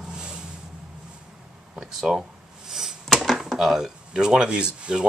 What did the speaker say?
Like so. There's one of these. There's one.